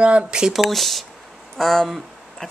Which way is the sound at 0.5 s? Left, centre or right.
Centre.